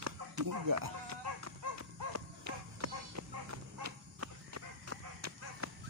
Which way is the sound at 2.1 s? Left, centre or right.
Right.